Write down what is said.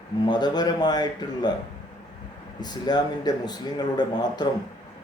മതപരമായിട്ടുള്ള ഇസ്ലാമിന്റെ മുസ്ലിങ്ങളുടെ മാത്രം.